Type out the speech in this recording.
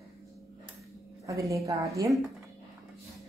അതിലേക്ക് ആദ്യം